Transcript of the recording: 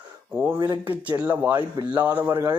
கோவிலுக்கு செல்ல வாய்ப்பில்லாதவர்கள்.